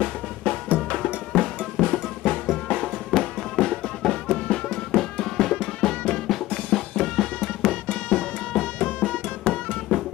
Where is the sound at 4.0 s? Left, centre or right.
Centre.